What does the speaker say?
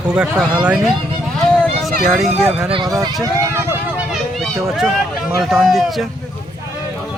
খুব একটা হেলায়নি, স্টিয়ারিং দিয়ে ভ্যানে বাঁধা হচ্ছে, দেখতে পাচ্ছ মাল টান দিচ্ছে।